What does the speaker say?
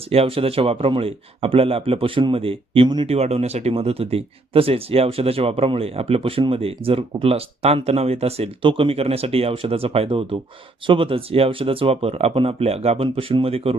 या औषधाच्या वापरामुळे आपल्याला आपल्या पशूंमध्ये इम्युनिटी वाढवण्यासाठी मदत होते. तसेच या औषधाच्या वापरामुळे आपल्या पशूंमध्ये जर कुठला ताणतणाव येत असेल तो कमी करण्यासाठी या औषधाचा फायदा होतो. सोबतच या औषधाचा वापर आपण आपल्या गाभण पशूंमध्ये करून.